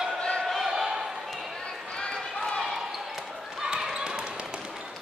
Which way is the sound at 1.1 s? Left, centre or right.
Centre.